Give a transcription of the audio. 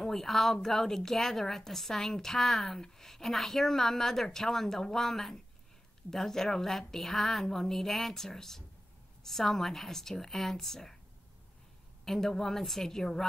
We all go together at the same time? And I hear my mother telling the woman, those that are left behind will need answers. Someone has to answer. And the woman said, you're right.